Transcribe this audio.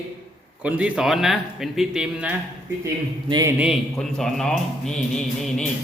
คนที่สอนนะ เป็นพี่ติมนะ พี่ติมนี่นี่คนสอนน้องนี่นี่นี่นี่